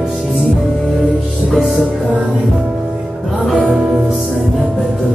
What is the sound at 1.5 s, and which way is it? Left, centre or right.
Music, centre.